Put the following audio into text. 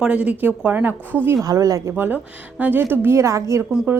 পরে যদি কেউ করে না, খুবই ভালো লাগে বলো। যেহেতু বিয়ের আগে এরকম করে।